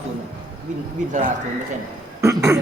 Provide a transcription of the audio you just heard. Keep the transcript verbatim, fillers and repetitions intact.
ศูนย์วินวินสลาศูนย์เปอร์เซ็นต์.